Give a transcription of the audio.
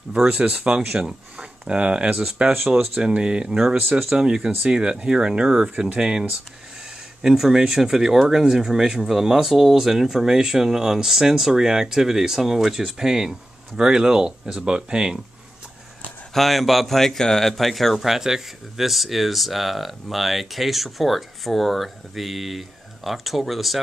Versus function. As a specialist in the nervous system, you can see that here a nerve contains information for the organs, information for the muscles, and information on sensory activity, some of which is pain. Very little is about pain. Hi, I'm Bob Pike at Pike Chiropractic. This is my case report for the October the 7th.